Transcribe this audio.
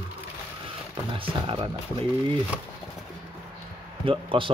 Penasaran aku nih. Nggak kosong.